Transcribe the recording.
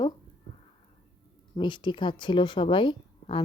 মিষ্টি খাচ্ছিল সবাই।